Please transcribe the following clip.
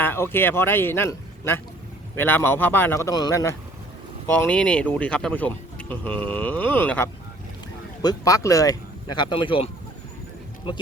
โอเค พอได้นั่นนะ เวลาเหมาผ้าบ้านเราก็ต้องนั่นนะ กองนี้นี่ดูดิครับท่านผู้ชม อื้อหือนะครับ ปึ๊กปักเลยนะครับท่านผู้ชม